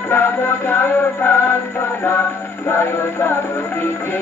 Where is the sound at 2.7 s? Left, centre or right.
Left.